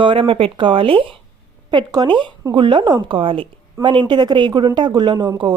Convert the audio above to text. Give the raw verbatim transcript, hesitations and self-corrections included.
గౌరమ్మ పెట్టుకోవాలి. పెట్టుకొని గుళ్ళో నోముకోవాలి. మన ఇంటి దగ్గర ఏ గుడి ఉంటే ఆ గుళ్ళో నోముకోవచ్చు.